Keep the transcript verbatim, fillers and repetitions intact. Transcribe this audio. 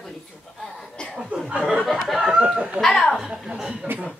Alors.